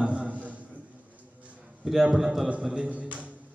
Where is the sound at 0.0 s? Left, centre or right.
Right.